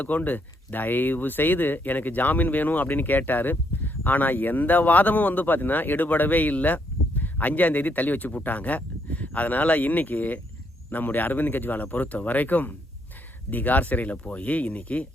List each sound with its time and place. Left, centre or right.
0.0 s speech: left